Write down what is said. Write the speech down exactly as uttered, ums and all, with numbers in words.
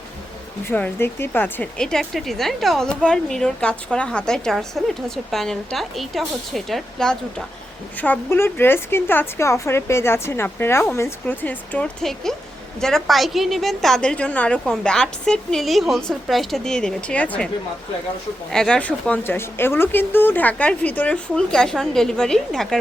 Viewers, দেখতেই পাচ্ছেন, এটা একটা ডিজাইন, এটা all over mirror কাজ করা, হাতায় টার্সেল। এটা হচ্ছে প্যানেলটা, এইটা হচ্ছে এটার প্লাজোটা। সবগুলো ড্রেস কিন্তু আজকে অফারে পেয়ে যাচ্ছেন আপনারা women's clothing store থেকে। যারা পাইকারি নেবেন তাদের জন্য আরও কমবে। আট সেট নিলেই হোলসেল প্রাইসটা দিয়ে দেবে, ঠিক আছে? থাকবে মাত্র এগারোশো। এগারোশো পঞ্চাশ। এগুলো কিন্তু ঢাকার ভিতরে full cash on delivery, ঢাকার।